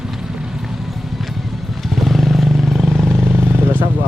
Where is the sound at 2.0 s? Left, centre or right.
Centre.